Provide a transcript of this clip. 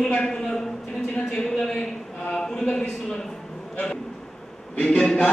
కట్టుకున్నారు, చిన్న చిన్న చెరువులని పూడికలు తీస్తున్నారు. We can.